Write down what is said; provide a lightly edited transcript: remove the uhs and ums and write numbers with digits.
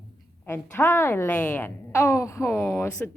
And Thailand. โอ้โห สุด